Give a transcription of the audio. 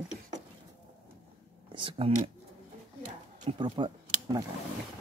इसको हम प्रॉपर लगा देंगे।